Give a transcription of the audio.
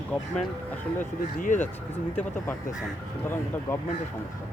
Government আসলে শুধু দিয়ে যাচ্ছে, কিছু নিতে পারতেছে না। সুতরাং এটা গভর্নমেন্টের সমস্যা।